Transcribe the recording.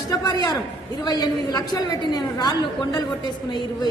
నష్టపరిహారం 28 లక్షలు పెట్టి నేను రాళ్ళు కొండలు కొట్టేసుకున్న.